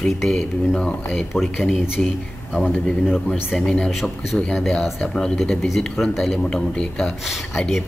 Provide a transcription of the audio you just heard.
ফ্রিতে বিভিন্ন পরীক্ষা নিয়েছি, আমাদের বিভিন্ন রকমের সেমিনার সব কিছু এখানে দেওয়া আছে। আপনারা যদি এটা ভিজিট করেন তাহলে মোটামুটি একটা আইডিয়া।